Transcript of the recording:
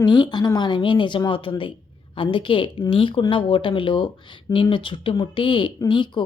నీ అనుమానమే నిజమవుతుంది. అందుకే నీకున్న ఓటమిలో నిన్ను చుట్టుముట్టి నీకు.